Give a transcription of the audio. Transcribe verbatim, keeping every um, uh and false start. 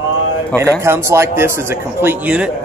Okay. And it comes like this as a complete unit.